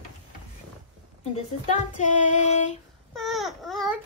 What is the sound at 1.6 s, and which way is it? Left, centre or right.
Child singing, left.